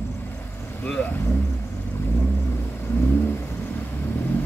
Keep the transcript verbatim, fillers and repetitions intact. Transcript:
Blah.